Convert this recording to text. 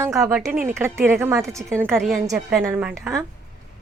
కాబట్టి నేను ఇక్కడ తిరగమాత చికెన్ కర్రీ అని చెప్పాను అనమాట.